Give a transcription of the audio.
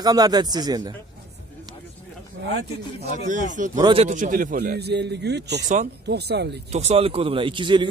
Raqamlarni aytsangiz endi. Murojaat uchun telefonlar. 253 90 90lik. 90lik kodi bilan 253.